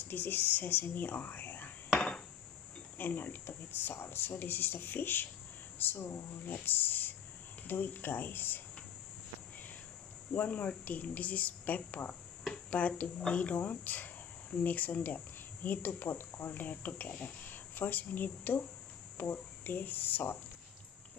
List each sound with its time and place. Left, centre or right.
0.1 s speech: left
2.0 s hammer: centre
3.0 s speech: left
10.3 s speech: left